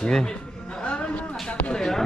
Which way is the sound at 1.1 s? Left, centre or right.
Left.